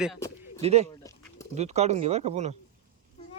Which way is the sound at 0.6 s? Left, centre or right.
Right.